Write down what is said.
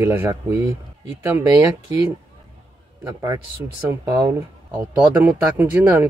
Vila Jacuí e também aqui na parte sul de São Paulo. O autódromo tá com dinâmico.